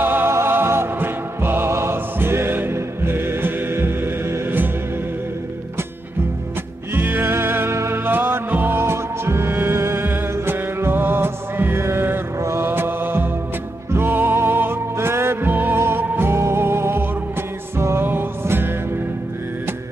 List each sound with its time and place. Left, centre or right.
0.0 s music: right
7.0 s music: right